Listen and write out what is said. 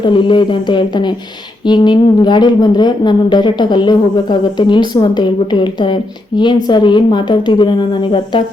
ಇಲ್ಲೇ ಇದೆ ಅಂತ ಹೇಳ್ತಾನೆ. ಈಗ ನಿನ್ನ ಗಾಡೀಲಿ ಬಂದರೆ ನಾನು ಡೈರೆಕ್ಟಾಗಿ ಅಲ್ಲೇ ಹೋಗಬೇಕಾಗುತ್ತೆ, ನಿಲ್ಲಿಸು ಅಂತ ಹೇಳ್ಬಿಟ್ಟು ಹೇಳ್ತಾರೆ. ಏನು ಸರ್, ಏನು ಮಾತಾಡ್ತಿದ್ದೀರ, ನನಗೆ ಅರ್ಥ.